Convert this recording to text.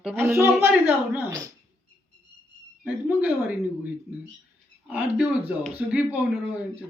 अरे सोमवारी जाऊ ना, नाही तर मंगळवारी निघू इथनं. 8 दिवस जाऊ, सगळी पाहुणे यांच्या.